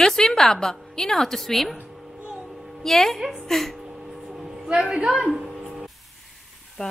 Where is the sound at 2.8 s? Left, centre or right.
Centre.